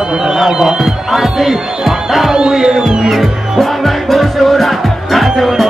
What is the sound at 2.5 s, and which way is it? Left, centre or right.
Music, centre.